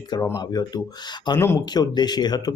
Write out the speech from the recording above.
કરવામાં આવ્યું હતું. આનો મુખ્ય ઉદ્દેશ એ હતો.